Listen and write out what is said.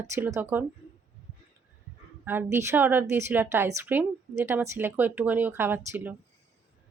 ছিল তখন। আর দিশা অর্ডার দিয়েছিল একটা আইসক্রিম, যেটা আমার ছেলেকেও একটুখানি ও খাওয়াচ্ছিল।